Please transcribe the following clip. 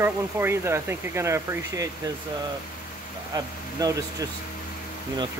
Short one for you that I think you're going to appreciate because I've noticed just, you know, through